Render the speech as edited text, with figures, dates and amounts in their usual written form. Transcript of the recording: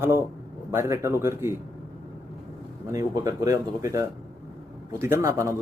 ভালো বাইরের একটা লোকের কি মানে উপকার করে অন্ততপক্ষে এটা প্রতিদান না পান।